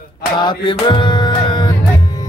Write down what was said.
Happy birthday.